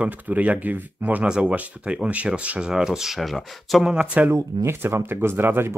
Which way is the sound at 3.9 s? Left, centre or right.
Centre.